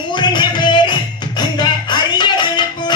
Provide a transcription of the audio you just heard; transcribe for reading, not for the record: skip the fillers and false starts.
ஊரென்ன பேரு இந்த அரிய.